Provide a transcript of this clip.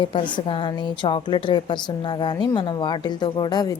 రేపర్స్ కానీ చాక్లెట్ రేపర్స్ ఉన్నా కానీ మనం వాటితో కూడా.